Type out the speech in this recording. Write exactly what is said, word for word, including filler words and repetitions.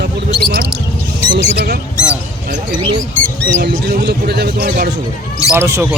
পড়বে তোমার ষোলোশো টাকা। হ্যাঁ। আর এগুলো তোমার লুটিনোগুলো পড়ে যাবে তোমার বারোশো করে। বারোশো করে।